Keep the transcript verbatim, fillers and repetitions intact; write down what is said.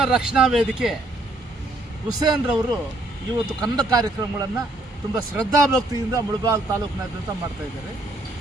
ರಕ್ಷಣಾ ವೇದಿಕೆ ಹುಸೇನ್ರವರು ಇವತ್ತು ಕನ್ನಡ ಕಾರ್ಯಕ್ರಮಗಳನ್ನು ತುಂಬ ಶ್ರದ್ಧಾಭಕ್ತಿಯಿಂದ ಮುಳಬಾಗಿಲು ತಾಲೂಕಿನಾದ್ಯಂತ ಮಾಡ್ತಾ ಇದ್ದಾರೆ.